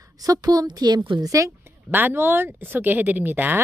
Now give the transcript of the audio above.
소품 TM 군생 10,000원 소개해드립니다.